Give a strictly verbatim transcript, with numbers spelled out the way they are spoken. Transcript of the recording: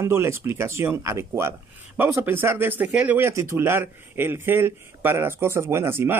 La explicación adecuada. Vamos a pensar de este gel, le voy a titular el gel para las cosas buenas y malas.